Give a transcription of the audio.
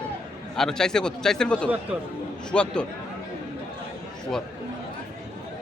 আর চাইছে কত? চাইছেন কত? 74। 74।